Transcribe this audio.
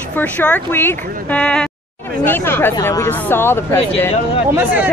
For Shark Week. Meet the president. We just saw the president.